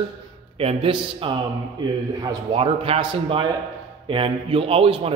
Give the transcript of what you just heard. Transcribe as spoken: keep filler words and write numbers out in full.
And this um, is, has water passing by it, and you'll always want to